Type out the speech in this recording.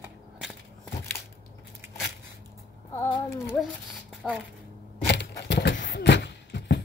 Oh.